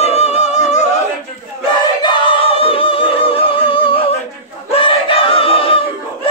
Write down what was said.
Let it go. Let it go.